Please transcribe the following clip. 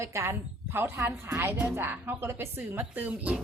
การเผาถ่านขายเด้อจ้ะเฮาก็เลยไปซื้อมาเติมอีก